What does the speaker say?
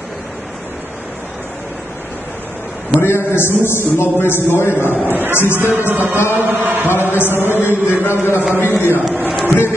María Jesús López Loera, Sistema Estatal para el Desarrollo Integral de la Familia. Premio.